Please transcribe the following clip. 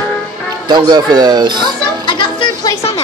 Don't go for those. Also, I got third place on that.